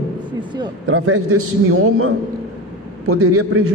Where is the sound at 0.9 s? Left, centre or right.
Right.